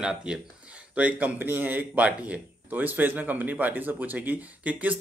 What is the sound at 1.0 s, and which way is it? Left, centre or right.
Speech, right.